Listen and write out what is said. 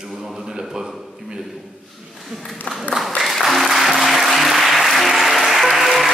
Je vais vous en donner la preuve immédiatement.